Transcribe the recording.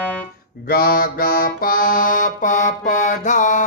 गा गा पा पा पा धा।